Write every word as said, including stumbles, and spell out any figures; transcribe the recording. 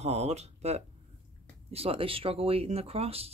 Hard, but it's like they struggle eating the crust.